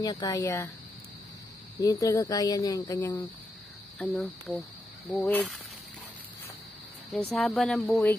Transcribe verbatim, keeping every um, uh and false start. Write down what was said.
Niya kaya. Hindi talaga kaya niya yung kanyang ano po, buwig. Kaya sa haba ng buwig.